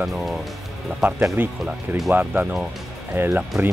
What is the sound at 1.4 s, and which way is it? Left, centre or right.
Speech, right.